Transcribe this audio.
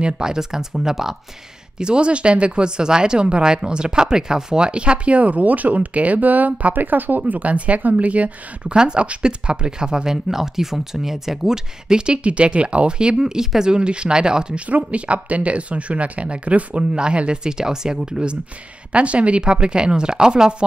Beides ganz wunderbar. Die Soße stellen wir kurz zur Seite und bereiten unsere Paprika vor. Ich habe hier rote und gelbe Paprikaschoten, so ganz herkömmliche. Du kannst auch Spitzpaprika verwenden, auch die funktioniert sehr gut. Wichtig, die Deckel aufheben. Ich persönlich schneide auch den Strunk nicht ab, denn der ist so ein schöner kleiner Griff und nachher lässt sich der auch sehr gut lösen. Dann stellen wir die Paprika in unsere Auflaufform.